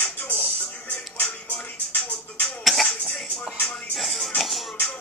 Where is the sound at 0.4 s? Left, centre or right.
Left.